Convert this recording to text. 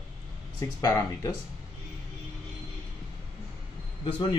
6 parameters. This one you